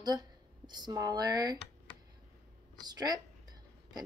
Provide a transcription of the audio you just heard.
Smaller strip.